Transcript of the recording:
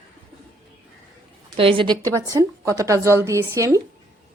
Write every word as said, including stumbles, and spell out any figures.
তো এই যে দেখতে পাচ্ছেন কতটা জল দিয়েছি আমি।